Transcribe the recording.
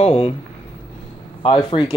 Home, I freaking